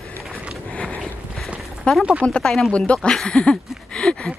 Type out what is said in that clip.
Parang papunta tayo ng bundok ah.